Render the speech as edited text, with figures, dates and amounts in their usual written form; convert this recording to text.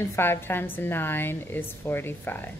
And 5 times 9 is 45.